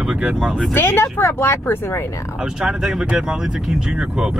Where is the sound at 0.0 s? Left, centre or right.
Centre.